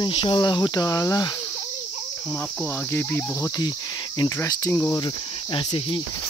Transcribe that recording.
इंशाअल्लाह ताला हम आपको आगे भी बहुत ही इंटरेस्टिंग और ऐसे ही।